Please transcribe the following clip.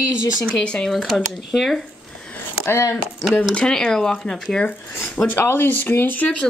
Just in case anyone comes in here. And then we have Lieutenant Arrow walking up here, which all these green strips are.